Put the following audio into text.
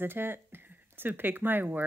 Hesitant to pick my words.